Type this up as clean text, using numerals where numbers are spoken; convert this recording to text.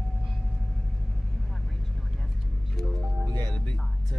We got to be.